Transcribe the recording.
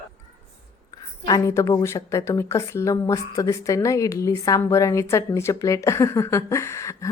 आणि इथं बघू शकताय तुम्ही, कसलं मस्त दिसतंय ना इडली सांबर आणि चटणीचे प्लेट.